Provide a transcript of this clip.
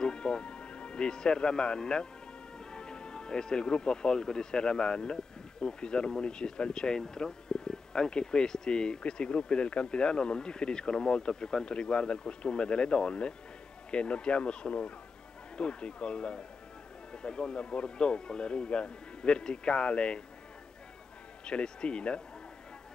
Gruppo di Serramanna, questo è il gruppo folk di Serramanna, un fisarmonicista al centro. Anche questi gruppi del Campidano non differiscono molto per quanto riguarda il costume delle donne, che notiamo sono tutti con questa gonna bordeaux con la riga verticale celestina.